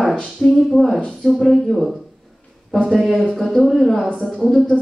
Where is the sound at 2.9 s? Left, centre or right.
Centre.